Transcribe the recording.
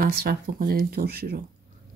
مصرف بکنید این ترشی رو.